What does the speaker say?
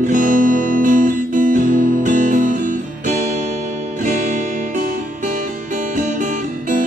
(no speech)